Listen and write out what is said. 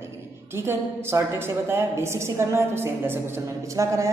Degree. ठीक है, short trick से बताया, बेसिक से करना है तो सेम जैसे क्वेश्चन मैंने पिछला कराया।